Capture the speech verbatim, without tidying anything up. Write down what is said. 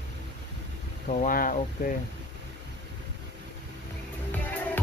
Cầu A ok.